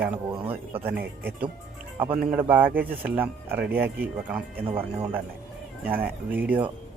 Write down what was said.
ആണ് പോകുന്നത്. ഇപ്പോൾ തന്നെ എത്തും. അപ്പം നിങ്ങളുടെ ബാഗേജസ് എല്ലാം റെഡിയാക്കി വെക്കണം എന്ന് പറഞ്ഞുകൊണ്ട് തന്നെ ഞാൻ വീഡിയോ.